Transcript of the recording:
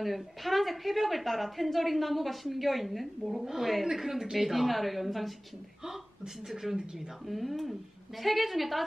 파란색 회벽을 따라 tangerine 나무가 심겨 있는 모로코의 근데 그런 느낌이다. 메디나를 연상시킨대. 진짜 그런 느낌이다. 네. 세 개 중에.